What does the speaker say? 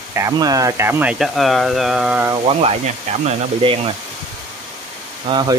Cảm này chắc quấn lại nha, cảm này nó bị đen rồi, hơi.